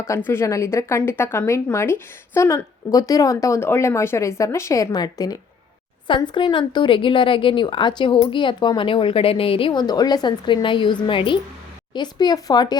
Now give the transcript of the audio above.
ಕನ್ಫ್ಯೂಷನಲ್ಲಿದ್ದರೆ ಖಂಡಿತ ಕಮೆಂಟ್ ಮಾಡಿ. ಸೊ ನಾನು ಗೊತ್ತಿರೋ ಅಂಥ ಒಂದು ಒಳ್ಳೆ ಮಾಯ್ಶ್ಚರೈಸರ್ನ ಶೇರ್ ಮಾಡ್ತೀನಿ. ಸನ್ಸ್ಕ್ರೀನ್ ಅಂತೂ ರೆಗ್ಯುಲರಾಗಿ ನೀವು ಆಚೆ ಹೋಗಿ ಅಥವಾ ಮನೆ ಒಳಗಡೆನೇ ಇರಿ, ಒಂದು ಒಳ್ಳೆ ಸನ್ಸ್ಕ್ರೀನ್ನ ಯೂಸ್ ಮಾಡಿ. SPF 40.